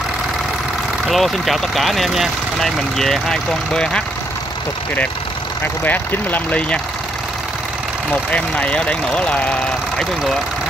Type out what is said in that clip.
Hello, xin chào tất cả anh em nha. Hôm nay mình về hai con BH cực kỳ đẹp, hai con BH 95 ly nha. Một em này để nổ là 70 ngựa.